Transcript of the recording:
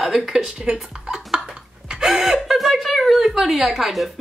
Other Christians. That's actually really funny, yeah, kind of.